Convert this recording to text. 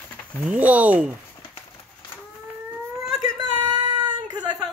Whoa! Rocket Man! Because I finally